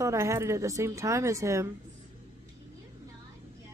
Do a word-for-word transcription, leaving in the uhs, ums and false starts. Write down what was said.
Thought I had it at the same time as him.